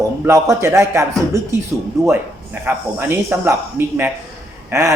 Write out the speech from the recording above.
ผมเราก็จะได้การซึมลึกที่สูงด้วยนะครับผมอันนี้สำหรับ Mix Max.